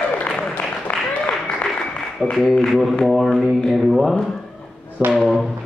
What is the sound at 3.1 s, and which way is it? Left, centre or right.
A man's voice, centre.